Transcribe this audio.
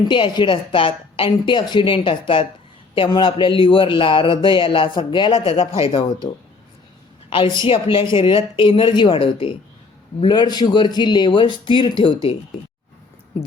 Anti acid असतात, antioxidant असतात, त्यामुळे आपल्या लिव्हरला, हृदयाला, सगळ्याला त्याचा फायदा होतो. आळशी आपल्या शरीरात एनर्जी वाढवते, ब्लड शुगरची लेवल स्थिर ठेवते.